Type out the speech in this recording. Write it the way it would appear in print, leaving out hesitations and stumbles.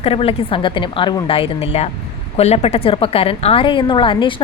ഭാസ്കരപിള്ളയ്ക്കും സംഘത്തിനും അറിവുണ്ടായിരുന്നില്ല. കൊല്ലപ്പെട്ട ചെറുപ്പക്കാരൻ ആരെ എന്നുള്ള അന്വേഷണ.